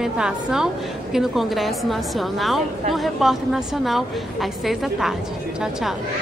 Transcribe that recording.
Movimentação aqui no Congresso Nacional, no Repórter Nacional, às 6 da tarde. Tchau, tchau.